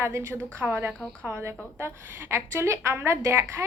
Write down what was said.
সারাদিন শুধু খাওয়া দেখাও, খাওয়া দেখাও। তা অ্যাকচুয়ালি আমরা দেখাই।